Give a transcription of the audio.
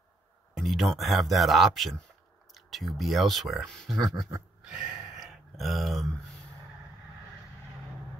And you don't have that option to be elsewhere.